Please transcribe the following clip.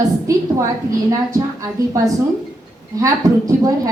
अस्तित्वात येण्याच्या आधीपासून ह्या पृथ्वीवर.